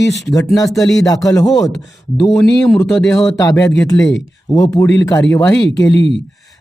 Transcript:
घटनास्थळी दाखल होत दोन्ही मृतदेह ताब्यात घेतले व पुढील कार्यवाही केली.